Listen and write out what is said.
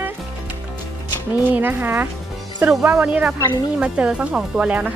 นี่นะคะ สรุปว่าวันนี้เราพามิมี่มาเจอทั้งสองตัวแล้วนะคะ